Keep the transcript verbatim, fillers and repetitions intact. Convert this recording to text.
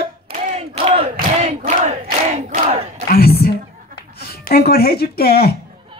앵콜, 앵콜, 앵콜. 알았어. 앵콜 해줄게.